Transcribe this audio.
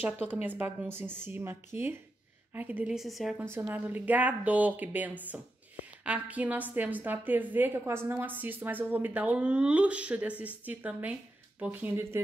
Já tô com as minhas bagunças em cima aqui. Ai, que delícia esse ar-condicionado ligado, que benção. Aqui nós temos, então, a TV, que eu quase não assisto, mas eu vou me dar o luxo de assistir também um pouquinho de TV.